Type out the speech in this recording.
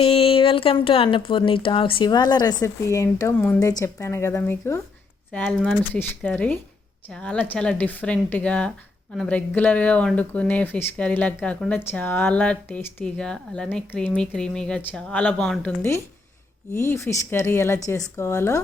Welcome to Annapurni talks. ఇవాళ recipe ఏంటో ముందే చెప్పాను కదా మీకు, salmon fish curry. చాలా చాలా డిఫరెంట్గా, మనం రెగ్యులర్గా వండుకునే ఫిష్ కర్రీలాగా కాకుండా చాలా టేస్టీగా, అలానే క్రీమీ క్రీమీగా చాలా బాగుంటుంది. ఈ ఫిష్ కర్రీ ఎలా చేసుకోవాలో.